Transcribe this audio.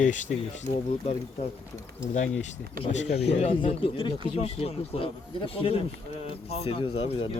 Geçti geçti. Bu bulutlar gitti artık. Buradan geçti. Başka bir yere. Yakıcı bir sıcaklık var. Hissediyoruz abi. Yani.